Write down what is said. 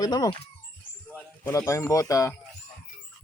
Kita mo. Wala tayong bota.